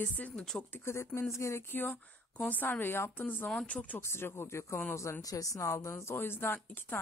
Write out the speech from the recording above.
Kesinlikle çok dikkat etmeniz gerekiyor. Konserve yaptığınız zaman çok çok sıcak oluyor kavanozların içerisine aldığınızda. O yüzden iki tane